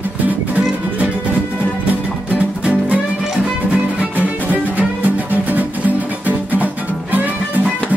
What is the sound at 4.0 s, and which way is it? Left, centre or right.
Music, right.